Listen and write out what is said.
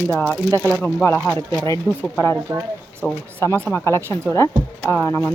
இந்த கலர் ரொம்ப அழகாக இருக்குது. ரெட்டும் சூப்பராக இருக்குது. ஸோ செம செம கலெக்ஷன்ஸோட நம்ம.